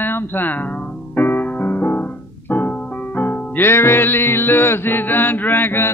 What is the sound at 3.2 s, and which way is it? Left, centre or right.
Music, left.